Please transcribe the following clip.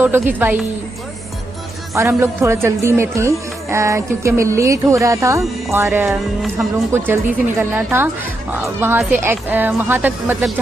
Photo खिंचवाई। और हम लोग थोड़ा जल्दी में थे क्योंकि हमें लेट हो रहा था और हम लोगों को जल्दी से निकलना था वहाँ से वहाँ तक, मतलब।